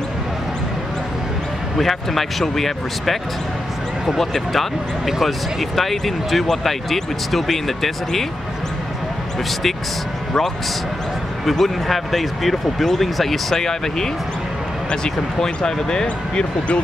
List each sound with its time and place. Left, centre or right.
1.8 s speech: centre
4.2 s speech: centre
11.4 s speech: centre